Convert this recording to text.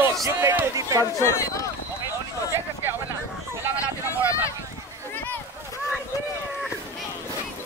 You play two defense. Sancho. Okay, only two. Yes, okay lang. Kailangan natin ng more attacking.